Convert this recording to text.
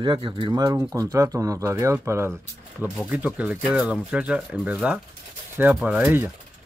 Tendría que firmar un contrato notarial para lo poquito que le quede a la muchacha, en verdad, sea para ella.